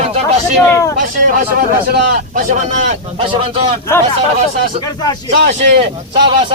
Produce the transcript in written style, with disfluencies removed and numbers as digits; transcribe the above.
500, 500, 500, 510, 550, 555, 560, 560, 600, 6, 5.